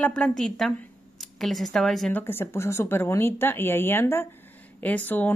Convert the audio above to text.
La plantita que les estaba diciendo que se puso súper bonita y ahí anda. Es un